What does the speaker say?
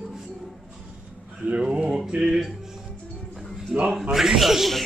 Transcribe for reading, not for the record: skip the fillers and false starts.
Jó, oké. Na, már mindjárt.